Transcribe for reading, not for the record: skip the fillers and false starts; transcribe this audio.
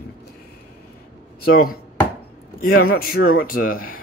So, yeah, I'm not sure what to